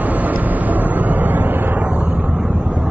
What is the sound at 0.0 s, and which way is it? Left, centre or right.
Vehicle, right.